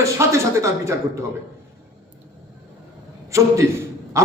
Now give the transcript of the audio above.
সাথে সাথে তার বিচার করতে হবে। সত্যি।